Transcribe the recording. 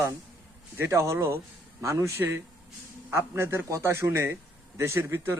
যেটা হলো, মানুষে আপনাদের কথা শুনে দেশের ভিতর।